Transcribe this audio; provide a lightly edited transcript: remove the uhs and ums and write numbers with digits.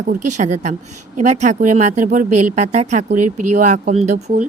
ঠাকুরকে সাজাতাম। এবার ঠাকুরের মাথার উপর বেলপাতা, ঠাকুরের প্রিয় আকন্দ ফুল।